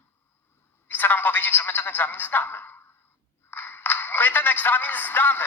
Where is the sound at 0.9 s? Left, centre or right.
Left.